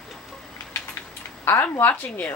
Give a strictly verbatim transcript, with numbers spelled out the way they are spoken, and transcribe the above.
I'm watching you.